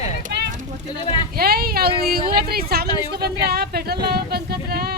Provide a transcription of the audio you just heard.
ಏಯ್, ಇವ್ರ ಹತ್ರ ಈ ಸಾಮಾನು ಇಸ್ಕೊ ಬಂದ್ರ ಪೆಟ್ರೋಲ್ ಬಂಕ್ ಹತ್ರ.